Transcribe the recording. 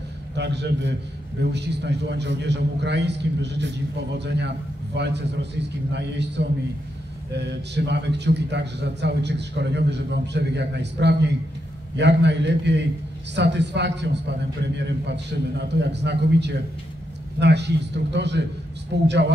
Tak, żeby uścisnąć dłoń żołnierzom ukraińskim, by życzyć im powodzenia w walce z rosyjskim najeźdźcą i trzymamy kciuki także za cały cykl szkoleniowy, żeby on przebiegł jak najsprawniej, jak najlepiej. Z satysfakcją z panem premierem patrzymy na to, jak znakomicie nasi instruktorzy współdziałają.